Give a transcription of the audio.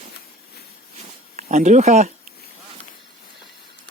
Андрюха!